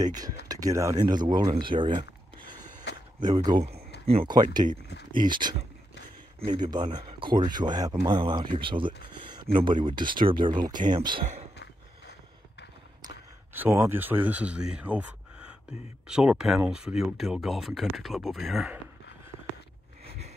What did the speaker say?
To get out into the wilderness area, they would go, you know, quite deep east, maybe about a quarter to a half a mile out here, so that nobody would disturb their little camps. So obviously this is the solar panels for the Oakdale Golf and Country Club over here.